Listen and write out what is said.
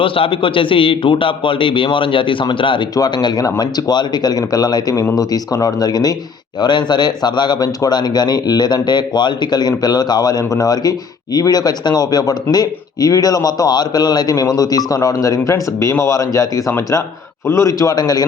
రోజు టాపిక్ వచ్చేసి two top quality Bhimavaram జాతికి సంబంధించిన రిచ్ వాటం కలిగిన మంచి క్వాలిటీ కలిగిన పిల్లల్ని అయితే మీ ముందుకు తీసుకొని రావడం జరిగింది. ఎవరైనా సరే సరదాగా పెంచుకోవడానికి కానీ లేదంటే క్వాలిటీ కలిగిన పిల్లలు కావాలి అనుకునే వారికి ఈ వీడియో ఖచ్చితంగా ఉపయోగపడుతుంది. ఈ వీడియోలో మొత్తం 6 పిల్లల్ని అయితే మీ ముందుకు తీసుకొని రావడం జరిగింది ఫ్రెండ్స్. భీమవరం జాతికి సంబంధించిన ఫుల్ రిచ్ వాటం కలిగిన.